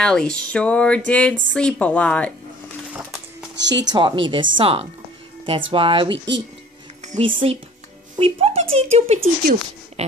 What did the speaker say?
Allie sure did sleep a lot. She taught me this song. That's why we eat, we sleep, we poopity doopity doop.